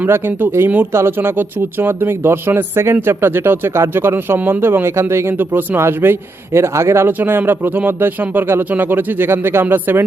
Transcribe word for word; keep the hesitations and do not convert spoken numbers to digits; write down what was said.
আমরা কিন্তু এই মুহূর্তে আলোচনা করছি উচ্চ মাধ্যমিক দর্শনের সেকেন্ড চ্যাপ্টার, যেটা হচ্ছে কার্যকারণ সম্বন্ধ, এবং এখান থেকে কিন্তু প্রশ্ন আসবেই। এর আগের আলোচনায় আমরা প্রথম অধ্যায় সম্পর্কে আলোচনা করেছি, যেখান থেকে আমরা সেভেন।